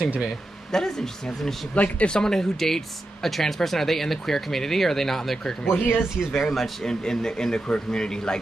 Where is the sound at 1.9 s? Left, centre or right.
Left.